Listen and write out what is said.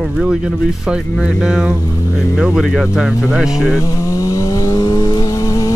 Really gonna be fighting right now? Ain't nobody got time for that shit.